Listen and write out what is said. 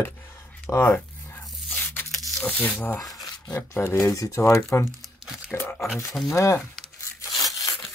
So this is fairly easy to open. Let's get that open there.